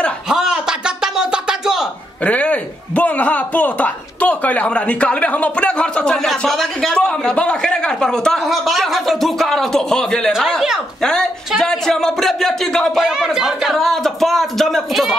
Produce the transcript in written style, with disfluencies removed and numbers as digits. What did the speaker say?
हां ता जत्ता मन तत्ता जो रे बोंगा पोता तो कहले हमरा निकालबे, हम अपने घर से चल जाइ छी। तो हमरा बाबा के घर पर होता जहां तो धुका रह तो भ गेले रे। हैं जाइ छी हम अपने बेटी गांव पर अपन घर के राज पाट जमे कुछो।